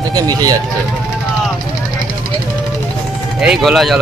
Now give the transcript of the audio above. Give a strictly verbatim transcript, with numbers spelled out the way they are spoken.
থেকে মিশে যাচ্ছে এই ঘোলা জল।